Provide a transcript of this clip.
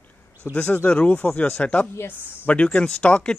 So this is the roof of your setup. Yes. But you can stock it.